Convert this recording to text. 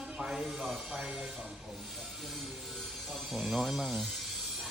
ไฟหลอดไฟอะไรของผมกับเครื่องมือ ของน้อยมากเลย